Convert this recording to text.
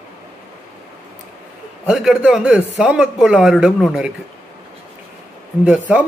அதுக்கடுத்து வந்து சாமக்கோள் ஆருடம்னு ஒன்று இருக்குது. இந்த சாம